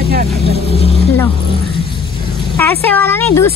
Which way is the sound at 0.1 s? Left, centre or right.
Right.